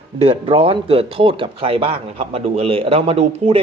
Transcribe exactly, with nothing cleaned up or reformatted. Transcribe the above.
เดือดร้อนเกิดโทษกับใครบ้างนะครับ มาดูกันเลย เรามาดูผู้ได้